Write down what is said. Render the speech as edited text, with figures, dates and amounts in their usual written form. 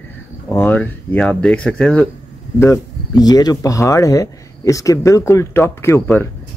और ये आप देख सकते हैं ये जो पहाड़ है इसके बिल्कुल टॉप के ऊपर।